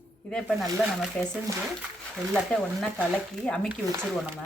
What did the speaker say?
இதை இப்போ நல்லா நம்ம பிசைஞ்சு எல்லாத்தையும் ஒன்றா கலக்கி அமுக்கி வச்சுருவோம் நம்ம.